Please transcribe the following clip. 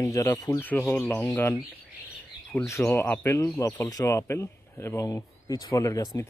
যারা ফুলসহ longan, ফুলসহ apple বা ফলসহ apple এবং পিচ ফলের গাছ নিতে।